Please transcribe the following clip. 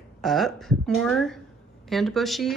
up more and bushy.